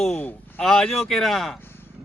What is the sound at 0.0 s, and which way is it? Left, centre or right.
Speech, centre.